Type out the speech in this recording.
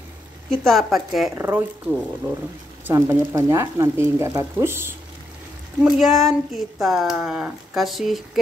Kita pakai Royco lur, jangan banyak-banyak nanti nggak bagus. Kemudian kita kasih.